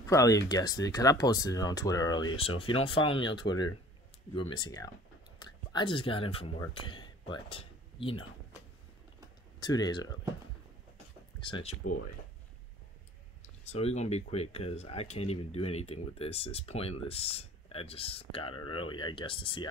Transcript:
Probably have guessed it because I posted it on Twitter earlier. So if you don't follow me on Twitter, you're missing out. I just got in from work, but you know, 2 days early. Sent your boy. So we're gonna be quick because I can't even do anything with this. It's pointless. I just got it early, I guess, to see